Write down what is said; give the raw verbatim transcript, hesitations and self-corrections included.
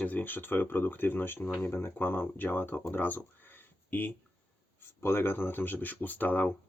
Zwiększy Twoją produktywność, no nie będę kłamał, działa to od razu. I polega to na tym, żebyś ustalał.